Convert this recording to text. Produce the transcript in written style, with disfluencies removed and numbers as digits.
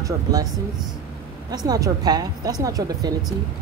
Your blessings. That's not your path. That's not your divinity.